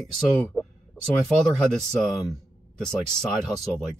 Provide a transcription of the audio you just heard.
So my father had this like side hustle of like